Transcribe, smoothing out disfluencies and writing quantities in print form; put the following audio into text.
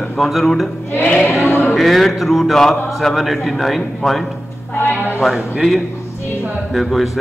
कौन सा रूट है? Eighth root of 789.5, यही है। देखो इससे।